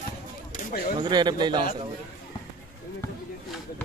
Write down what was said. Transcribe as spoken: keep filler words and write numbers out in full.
Magre-reply lang ako sa.